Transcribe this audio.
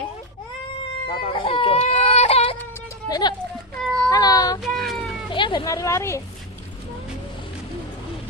Halo. Halo. Ya ben lari-lari.